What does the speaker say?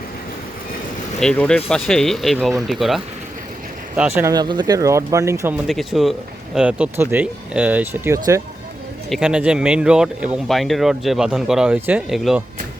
এই রোডের পাশেই এই ভবনটি করা। তা আসেন আমি আপনাদেরকে রড বান্ডিং সম্বন্ধে কিছু তথ্য দেই। সেটি হচ্ছে এখানে যে মেইন রড এবং বাইন্ডের রড যে বাঁধন করা হয়েছে, এগুলো